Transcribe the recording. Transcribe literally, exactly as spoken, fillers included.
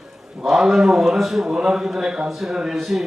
వాళ్ళను ownership owner కిందనే consider చేసి.